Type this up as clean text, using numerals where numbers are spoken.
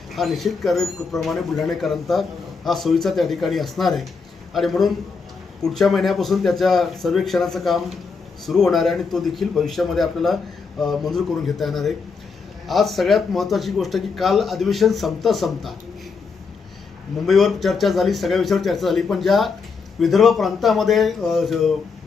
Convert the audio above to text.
हा निश्चित प्रमाणे बुलढाणेकरांचा हा सोयीचा त्या ठिकाणी असणार आहे आणि म्हणून पुढच्या महिन्यापासून त्याच्या सर्वेक्षणाचं काम सुरू होणार आहे आणि तो देखील भविष्यामध्ये आपल्याला मंजूर करून घेता येणार आहे. आज सगळ्यात महत्त्वाची गोष्ट की काल अधिवेशन संपता संपता मुंबईवर चर्चा झाली, सगळ्या विषयावर चर्चा झाली, पण ज्या विदर्भ प्रांतामध्ये